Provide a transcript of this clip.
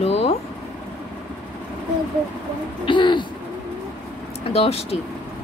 10টি।